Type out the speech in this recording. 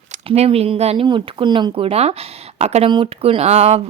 మేము లింగాన్ని ముట్టుకున్నాం కూడా. అక్కడ.